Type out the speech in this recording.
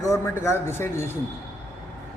Government కాదు decide చేసింది.